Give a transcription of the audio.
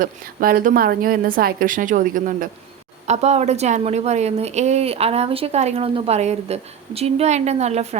വലതും അറിഞ്ഞോ എന്ന് സായികൃഷ്ണ ചോദിക്കുന്നുണ്ട്. അപ്പോൾ അവിടെ ജാൻമണി പറയുന്നു, ഏയ് അനാവശ്യ കാര്യങ്ങളൊന്നും പറയരുത്, ജിൻഡോ എന്റെ നല്ല.